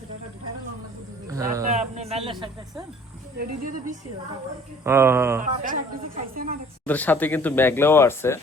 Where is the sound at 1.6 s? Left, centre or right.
Centre.